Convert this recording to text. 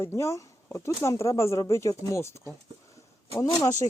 Дня. Отут нам треба зробити отмостку. Воно наш.